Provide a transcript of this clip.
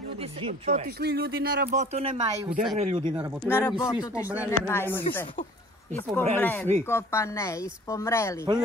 Otišli ljudi na rabotu, nemaju se. Kude bre ljudi na rabotu? Na rabotu otišli, nemaju se. Ispomreli, ko pa ne, ispomreli.